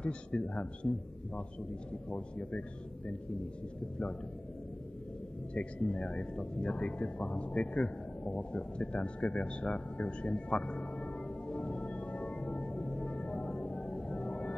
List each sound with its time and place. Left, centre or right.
0.0 s a man's voice: left
5.5 s speech: left
8.9 s music: left
13.7 s music: left
14.1 s music: left